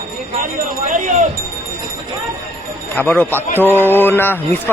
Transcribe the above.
আবারও পার্থ না মিস।